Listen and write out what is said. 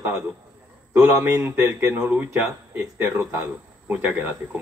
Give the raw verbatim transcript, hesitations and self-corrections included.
Solamente el que no lucha es derrotado. Muchas gracias.